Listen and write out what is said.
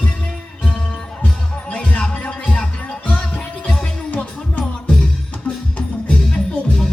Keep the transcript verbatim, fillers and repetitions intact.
แม่ ไม่หลับแล้วไม่หลับแล้ว เออแทนที่จะเป็นห่วงเขานอน ไปปลุกเขา